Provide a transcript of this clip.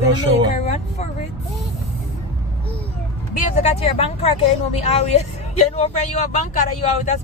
Gonna make her run for it. Babes, I got your bank card, you know me always. You know, friend, you a bank card, you always.